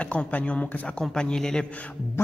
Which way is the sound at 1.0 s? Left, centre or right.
Centre.